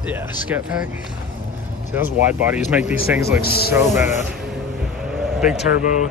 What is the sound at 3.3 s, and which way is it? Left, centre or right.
Speech, left.